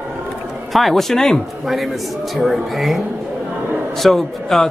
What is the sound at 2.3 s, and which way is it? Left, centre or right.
Speech, centre.